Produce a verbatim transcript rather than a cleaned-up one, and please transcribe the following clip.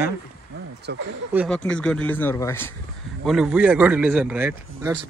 It's okay. Who the fucking is going to listen our voice? Only we are going to listen, right? Let's.